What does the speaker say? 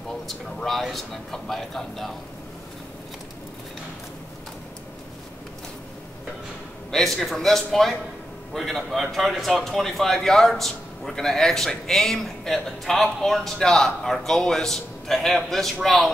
Bullet's going to rise and then come back on down. Basically from this point, our target's out 25 yards. We're going to actually aim at the top orange dot. Our goal is to have this round.